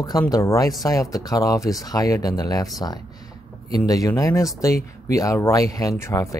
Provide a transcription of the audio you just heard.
How come the right side of the cutoff is higher than the left side? In the United States, we are right-hand traffic.